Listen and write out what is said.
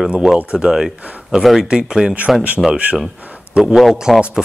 In the world today, a very deeply entrenched notion that world-class